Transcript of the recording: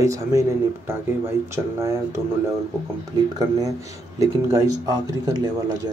Guys हमें इन्हें निपटा के भाई चलना है, दोनों लेवल को कंप्लीट करने हैं। लेकिन गाइस आखिरी का लेवल आ जाए।